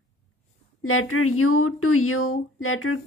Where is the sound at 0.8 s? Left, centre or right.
Left.